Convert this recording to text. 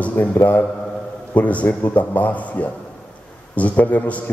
Lembrar, por exemplo, da máfia. Os italianos que